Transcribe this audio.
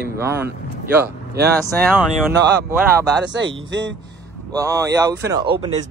Yeah, you know what I'm saying? I don't even know what I about to say, you feel me? Well, y'all, we finna open this.